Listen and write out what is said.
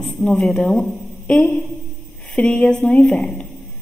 no verão e frias no inverno.